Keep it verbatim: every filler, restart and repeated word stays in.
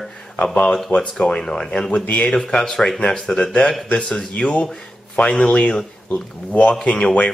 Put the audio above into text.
about what's going on. And with the Eight of Cups right next to the deck, this is you finally walking away.